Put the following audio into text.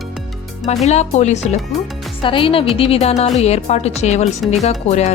మహిళా పోలీసులకు సరైన విధి విధానాలు ఏర్పాటు చేయవలసిందిగా కోరారు.